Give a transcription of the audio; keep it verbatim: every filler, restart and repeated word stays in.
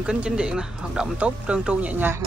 Kính chỉnh điện nè, hoạt động tốt, trơn tru nhẹ nhàng.